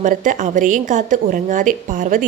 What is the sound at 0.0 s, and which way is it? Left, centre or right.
A woman's voice, right.